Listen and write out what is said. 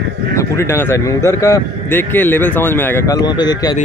और कुटीडांगा साइड में। उधर का देख के लेवल समझ में आएगा। कल वहाँ पे देख के आए थे।